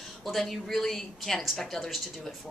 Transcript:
well, then you really can't expect others to do it for